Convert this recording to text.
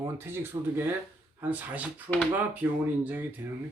퇴직소득의 한 40%가 비용으로 인정이 되는.